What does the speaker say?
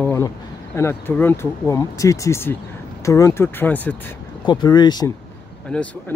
Hɔ no ɛna Toronto wɔ TTC, Toronto Transit Corporation, ɛno nso.